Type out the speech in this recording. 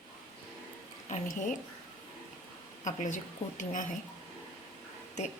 आणि हे आपलं जे कोटिंग आहे ते.